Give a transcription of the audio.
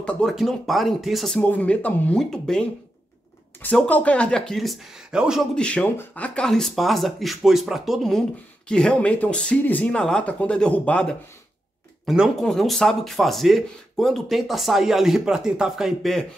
Lutadora que não para, intensa, se movimenta muito bem. Seu calcanhar de Aquiles é o jogo de chão. A Carla Esparza expôs para todo mundo que realmente é um sirizinho na lata quando é derrubada. Não sabe o que fazer. Quando tenta sair ali para tentar ficar em pé,